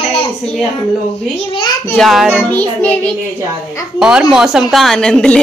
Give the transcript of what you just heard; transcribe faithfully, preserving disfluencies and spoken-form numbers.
इसलिए हम लोग भी जा रहे हैं। जा रहे हैं और मौसम का आनंद ले।